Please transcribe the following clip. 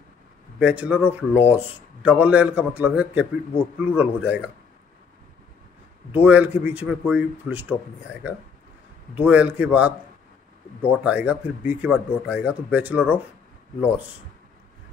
Bachelor of laws, double L का मतलब है वो प्लूरल हो जाएगा, दो एल के बीच में कोई फुल स्टॉप नहीं आएगा, दो एल के बाद डॉट आएगा, फिर बी के बाद डॉट आएगा, तो bachelor of laws.